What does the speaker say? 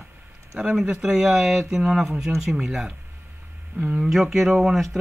La herramienta estrella tiene una función similar. Yo quiero una estrella.